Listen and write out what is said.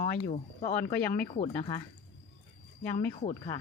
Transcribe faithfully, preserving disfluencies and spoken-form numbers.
อยอยู่ป้าออนก็ยังไม่ขุดนะคะ ยังไม่ขุดค่ะ